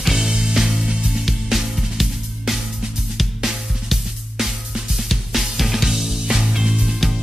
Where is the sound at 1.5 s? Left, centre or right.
Centre.